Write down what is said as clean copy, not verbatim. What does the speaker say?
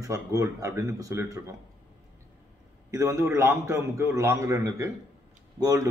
For gold அப்படின்னு இப்போ சொல்லிட்டு இருக்கோம். இது வந்து ஒரு லாங் டேர்முக்கு, ஒரு லாங் ரன்னுக்கு கோல்டு.